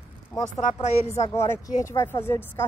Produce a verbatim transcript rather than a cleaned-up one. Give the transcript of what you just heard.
Mostrar pra eles agora aqui, a gente vai fazer o descarregamento.